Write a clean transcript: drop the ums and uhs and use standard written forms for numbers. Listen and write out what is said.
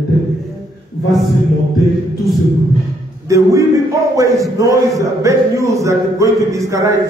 Va surmonter tous ces bruits. There will be always noise, bad news that is going to discourage.